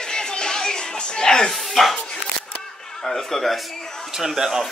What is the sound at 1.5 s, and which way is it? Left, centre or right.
Music, centre.